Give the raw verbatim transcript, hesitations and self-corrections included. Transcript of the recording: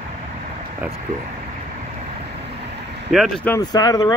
That's cool. Yeah, just on the side of the road.